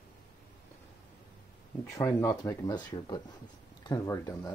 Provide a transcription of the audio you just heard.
I'm trying not to make a mess here, but I've kind of already done that.